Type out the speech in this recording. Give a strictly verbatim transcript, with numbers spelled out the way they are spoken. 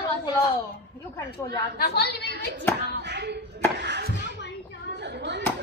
喽，又开始做鸭子。然后里面有个酱。